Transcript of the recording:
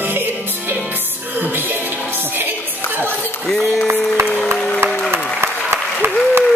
It ticks. It ticks. Yay!